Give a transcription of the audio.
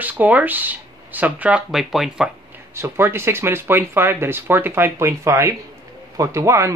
Scores, subtract by 0.5. So 46 minus 0.5, that is 45.5. 41.